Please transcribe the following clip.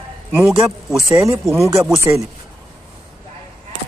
موجب وسالب وموجب وسالب.